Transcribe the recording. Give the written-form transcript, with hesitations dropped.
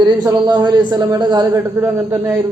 കരീം സല്ലല്ലാഹു അലൈഹി വസല്ലമയുടെ കാലഘട്ടത്തിലും അങ്ങനെ തന്നെയായിരുന്നു.